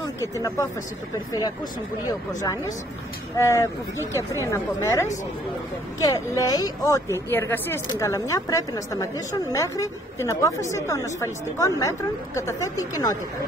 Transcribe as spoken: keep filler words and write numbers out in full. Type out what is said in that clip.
Και την απόφαση του Περιφερειακού Συμβουλίου Κοζάνης που βγήκε πριν από μέρες και λέει ότι οι εργασίες στην Καλαμιά πρέπει να σταματήσουν μέχρι την απόφαση των ασφαλιστικών μέτρων που καταθέτει η κοινότητα.